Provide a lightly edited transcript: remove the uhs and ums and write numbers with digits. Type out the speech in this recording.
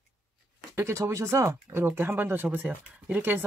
이렇게 접으셔서 이렇게 한 번 더 접으세요. 이렇게 해서.